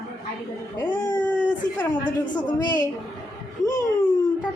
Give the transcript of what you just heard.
সিপারের মধ্যে ঢুকছো তুমি।